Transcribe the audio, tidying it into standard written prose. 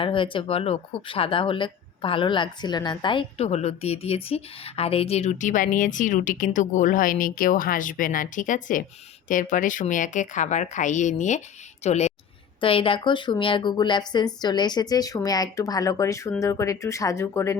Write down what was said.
হয়েছে বলো? খুব সাদা হলে ভালো লাগছিল না, তাই একটু হলুদ দিয়ে দিয়েছি। আর এই যে রুটি বানিয়েছি, রুটি কিন্তু গোল হয়নি, কেউ হাসবে না, ঠিক আছে? এরপরে সুমিয়াকে খাবার খাইয়ে নিয়ে চলে। তো এই দেখো সুমিয়ার গুগল অ্যাডসেন্স চলে এসেছে। সুমিয়া একটু ভালো করে সুন্দর করে একটু সাজু করে।